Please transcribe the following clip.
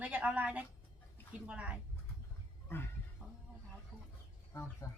เลยอยากเอาลายได้ กินบ่ลาย โอ้หลายคู่ เอาซะ